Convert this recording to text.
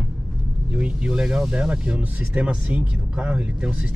E o legal dela é que no sistema Sync do carro, ele tem um sistema.